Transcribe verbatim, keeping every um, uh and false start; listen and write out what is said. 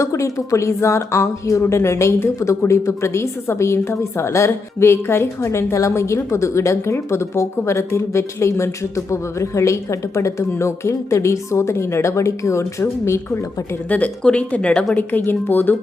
புதுக்குடியிருப்பு போலீசார் ஆகியோருடன் இணைந்து புதுக்குடியிருப்பு பிரதேச சபையின் தவிசாளர் வே கரிகாலன் தலைமையில் பொது இடங்கள், பொது போக்குவரத்தில் வெற்றிலை மென்று துப்புபவர்களை கட்டுப்படுத்தும் நோக்கில் திடீர் சோதனை நடவடிக்கை ஒன்று மேற்கொள்ளப்பட்டிருந்தது. குறித்த நடவடிக்கையின் போது.